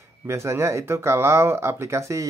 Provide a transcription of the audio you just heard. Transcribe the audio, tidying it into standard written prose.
Biasanya itu kalau aplikasi